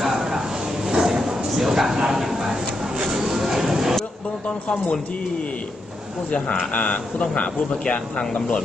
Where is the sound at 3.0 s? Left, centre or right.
Centre.